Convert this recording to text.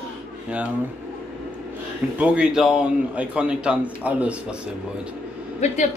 Ja. Mit Boogie Down, Iconic Tanz, alles, was ihr wollt. Mit der.